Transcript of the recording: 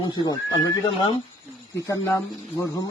মুন্সিগঞ্জ। আপনার পিতার নাম? পিতার নাম মরহুম।